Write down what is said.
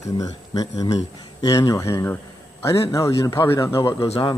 In the annual hangar. I didn't know, you probably don't know what goes on.